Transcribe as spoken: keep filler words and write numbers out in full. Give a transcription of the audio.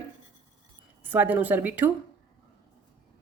સ્વાદ અનુસાર મીઠું.